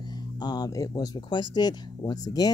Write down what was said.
It was requested once again.